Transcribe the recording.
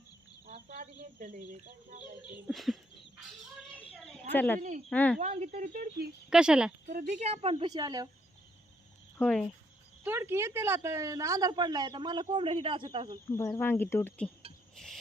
चला. हां. वांगी तरी तोडकी. कशाला? तर दे की आपण पशी आल्यावर. होय. तोडकी येते आता, अंधार पडलाय आता, मला कोंबड्याची डास येत अजून. बर, वांगी तोडती.